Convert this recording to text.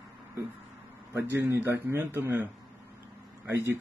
Поддельный документами, ID.